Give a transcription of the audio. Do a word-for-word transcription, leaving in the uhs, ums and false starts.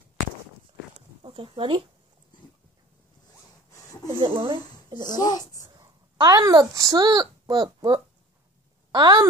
Okay, ready? Is it loading? Is it ready? Yes. I'm the two. What? What? I'm.